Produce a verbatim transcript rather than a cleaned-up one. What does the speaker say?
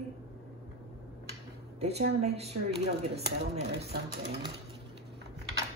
They're trying to make sure you don't get a settlement or something.